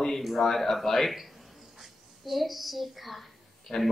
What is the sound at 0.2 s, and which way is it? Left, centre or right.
A man's voice, centre.